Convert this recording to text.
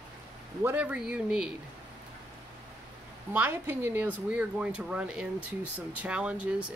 Whatever you need. My opinion is we are going to run into some challenges.